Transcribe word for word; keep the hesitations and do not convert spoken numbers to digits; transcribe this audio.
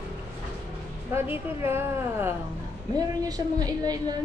Ba, dito lang. Meron niya sa mga ila-ila.